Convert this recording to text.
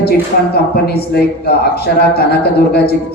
Chit fund companies like Akshara Kanakadurga Chit.